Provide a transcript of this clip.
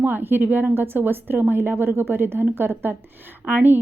हिरव्या रंगाचं वस्त्र महिला वर्ग परिधान करतात आणि.